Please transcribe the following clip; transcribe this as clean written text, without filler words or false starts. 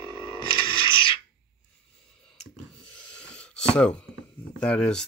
So that is